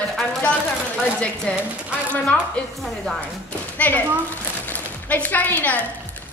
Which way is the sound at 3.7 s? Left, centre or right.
Left.